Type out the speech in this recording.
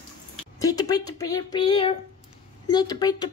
Little bit of beer, beer. Little bit of.